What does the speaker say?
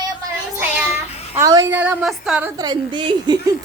Para masaya. Away na lang mas para trending.